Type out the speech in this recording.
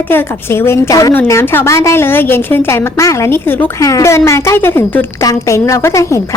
เจอกับเซเว่นจ้าอุดหนุนน้ำชาวบ้านได้เลย เย็นชื่นใจมากๆ และนี่คือลูกหาดเดินมาใกล้จะถึงจุดกลางเต็นท์เราก็จะเห็นพระ